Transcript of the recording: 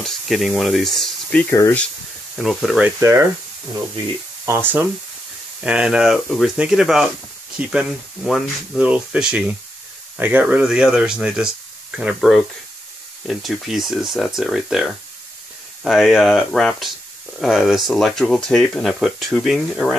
Getting one of these speakers, and we'll put it right there. It'll be awesome. And we're thinking about keeping one little fishy. I got rid of the others and they just kind of broke into pieces. That's it right there. I wrapped this electrical tape and I put tubing around.